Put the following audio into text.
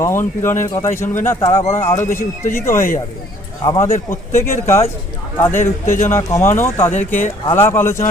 দমন পীড়নের কথাই শুনবে না, তারা বরং আরও বেশি উত্তেজিত হয়ে যাবে। আমাদের প্রত্যেকের কাজ তাদের উত্তেজনা কমানো, তাদেরকে আলাপ আলোচনা।